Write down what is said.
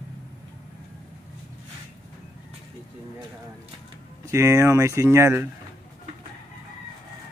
Sino may sinyal.